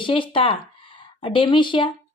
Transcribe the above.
विशेषतः डेमेन्शिया.